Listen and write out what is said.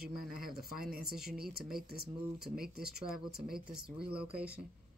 You might not have the finances you need to make this move, to make this travel, to make this relocation.